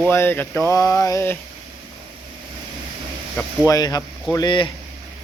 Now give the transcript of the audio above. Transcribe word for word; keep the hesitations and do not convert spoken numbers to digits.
ป่วยกับจอย กับป่วยครับโคเล